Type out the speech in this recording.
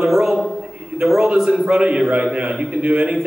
The world is in front of you right now. You can do anything.